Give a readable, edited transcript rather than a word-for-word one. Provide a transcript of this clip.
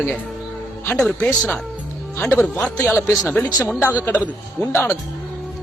ஆண்டவர் பேசினார். ஆண்டவர் வார்த்தையால பேசினார். வெளிச்சம் உண்டாக கடவுது, உண்டானது.